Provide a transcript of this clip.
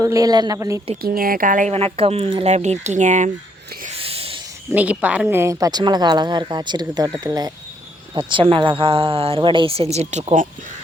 எல்லாம் என்ன பண்ணிகிட்ருக்கீங்க? காலை வணக்கம். எல்லாம் எப்படி இருக்கீங்க? இன்றைக்கி பாருங்கள், பச்சை மிளகா அழகாக இருக்கு, காய்ச்சிருக்கு தோட்டத்தில். பச்சை மிளகா அறுவடை செஞ்சிட்ருக்கோம்.